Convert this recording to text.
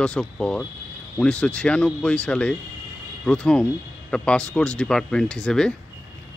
দশক পর 1996 সালে প্রথম একটা pass course department হিসেবে।